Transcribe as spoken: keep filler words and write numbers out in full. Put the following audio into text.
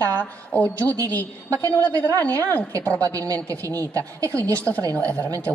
O giù di lì, ma che non la vedrà neanche probabilmente finita. E quindi sto treno è veramente